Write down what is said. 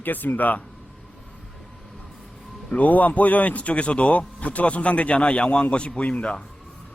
있겠습니다. Lower arm ball joint 쪽에서도 부트가 손상되지 않아 양호한 것이 보입니다.